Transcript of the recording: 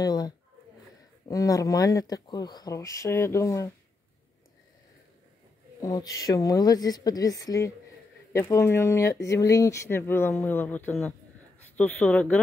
Мыло. Нормально такое, хорошее, я думаю. Вот еще мыло здесь подвесли. Я помню, у меня земляничное было мыло. Вот оно, 140 грамм.